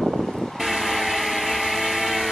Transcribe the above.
(no speech)